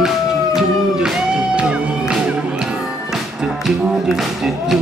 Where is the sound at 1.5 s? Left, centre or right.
Centre.